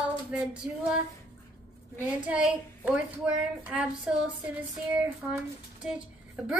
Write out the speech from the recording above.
Ventula, Mantite, Orthworm, Absol, Simisear, Hauntage,